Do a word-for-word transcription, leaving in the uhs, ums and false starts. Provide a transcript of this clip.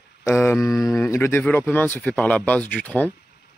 Euh, le développement se fait par la base du tronc.